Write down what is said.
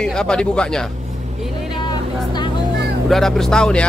Apa dibukanya? Ini setahun. Udah ada hampir setahun ya.